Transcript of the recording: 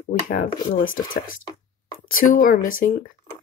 We have the list of text. Two are missing.